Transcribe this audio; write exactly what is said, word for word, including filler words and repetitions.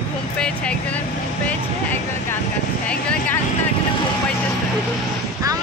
ঘুম পেয়েছে, একজনের ঘুম পেয়েছে, একজনের গান গাচ্ছে, একজনের গান শুনে একজনের ঘুম পাইতেছে।